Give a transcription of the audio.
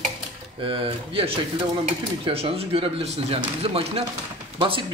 Diğer şekilde olan bütün ihtiyaçlarınızı görebilirsiniz. Yani bizim makine basit.